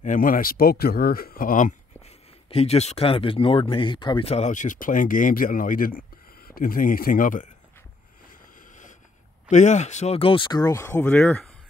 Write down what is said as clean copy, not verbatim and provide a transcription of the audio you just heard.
And when I spoke to her, he just kind of ignored me. He probably thought I was just playing games. I don't know. He didn't think anything of it. But yeah, saw a ghost girl over there.